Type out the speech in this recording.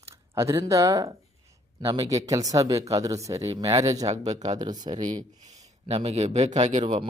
ಅದರಿಂದ ನಮಗೆ ಕೆಲಸ ಬೇಕಾದರೂ ಸರಿ, ಮ್ಯಾರೇಜ್ ಆಗಬೇಕಾದ್ರೂ ಸರಿ, ನಮಗೆ ಬೇಕಾಗಿರುವ.